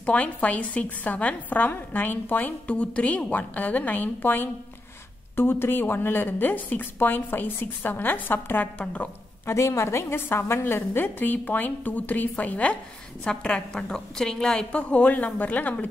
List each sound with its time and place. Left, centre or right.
0.0 s a woman's voice: centre
9.5 s a woman's voice: left